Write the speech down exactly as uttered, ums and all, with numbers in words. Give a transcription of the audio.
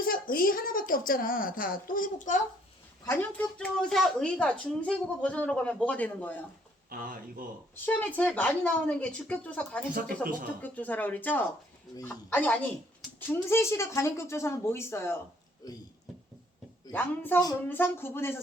의 하나밖에 없잖아. 다 또 해볼까? 관형격 조사 의가 중세국어 버전으로 가면 뭐가 되는 거예요? 아, 이거 시험에 제일 많이 나오는 게 주격조사, 관형격조사, 주사격조사. 목적격조사라고 그랬죠? 의. 아니 아니. 중세시대 관형격조사는 뭐 있어요? 의. 양성, 음성 구분해서.